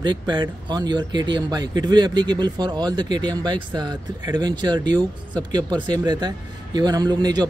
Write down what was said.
Brake pad on your KTM bike. It will applicable for all the KTM bikes, Adventure, Duke, सबके ऊपर same रहता है। Even हम लोग ने जो